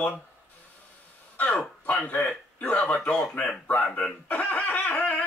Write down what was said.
Oh, Punky, you have a dog named Brandon.